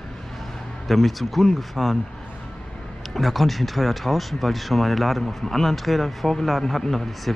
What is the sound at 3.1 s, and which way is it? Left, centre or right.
Speech, centre.